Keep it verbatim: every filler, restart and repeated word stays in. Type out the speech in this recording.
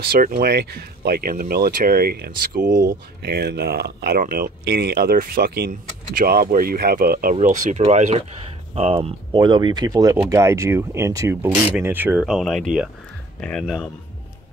Certain way, like in the military and school and uh, I don't know, any other fucking job where you have a, a real supervisor. Um, or there'll be people that will guide you into believing it's your own idea. And um,